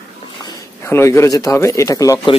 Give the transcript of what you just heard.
এখন ওই ঘরে যেতে হবে, এটাকে লক করে।